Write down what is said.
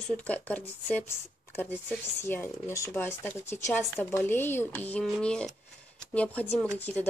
Кордицепс, я не ошибаюсь, так как я часто болею и мне необходимы какие-то